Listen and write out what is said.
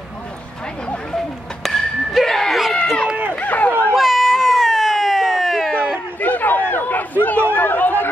Yeah! Keep going! Keep going!